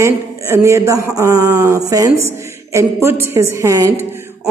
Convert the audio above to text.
Near the fence and put his hand.